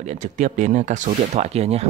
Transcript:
Điện trực tiếp đến các số điện thoại kia nhé.